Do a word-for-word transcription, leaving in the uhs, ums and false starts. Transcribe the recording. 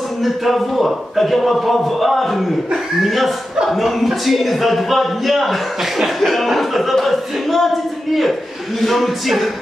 После того, как я попал в армию, меня научили за два дня, потому что за восемнадцать лет не научили.